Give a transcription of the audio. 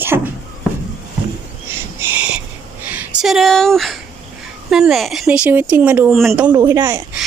ค่ะ เชเริง นั่นแหละ ในชีวิตจริงมาดูมันต้องดูให้ได้อะ